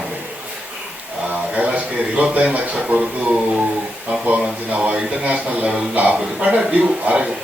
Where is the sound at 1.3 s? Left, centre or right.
Right.